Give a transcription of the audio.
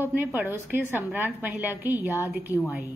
अपने पड़ोस की संभ्रांत महिला की याद क्यों आई?